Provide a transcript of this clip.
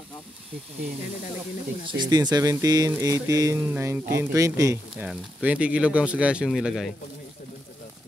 15, 16, 17, 18, 19, 20. Yan. 20 kilograms guys yung nilagay.